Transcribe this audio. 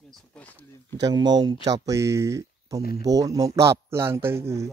អញ្ចឹងម៉ោងចាប់ពី9ម៉ោង10ឡើងទៅគឺ។